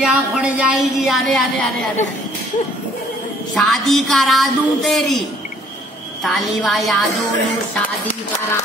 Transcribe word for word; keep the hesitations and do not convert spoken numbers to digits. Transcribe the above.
पड़ जाएगी। अरे अरे अरे अरे शादी करा दूं तेरी, तालीबा यादव शादी करा।